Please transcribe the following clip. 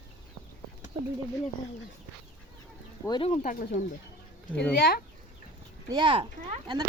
ওইরকম থাকলে সুন্দর। রিয়া, রিয়া।